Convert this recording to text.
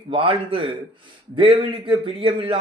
வாழ்ந்து தேவனுக்கு பிரியமில்லாத.